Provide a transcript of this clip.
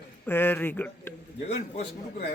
Very good. Jagan post கொடுக்குறேன்.